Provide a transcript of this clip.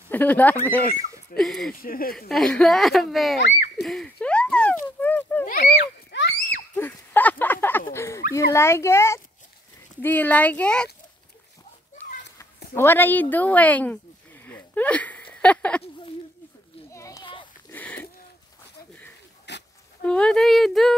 I love it. I love it. You like it? Do you like it? What are you doing? What are you doing?